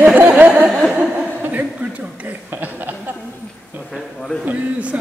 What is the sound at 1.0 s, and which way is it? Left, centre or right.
Chuckle, right.